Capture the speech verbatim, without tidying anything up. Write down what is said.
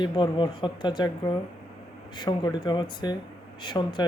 বর্বর হত্যাযজ্ঞ সংঘটিত হচ্ছে, সন্ত্রাস।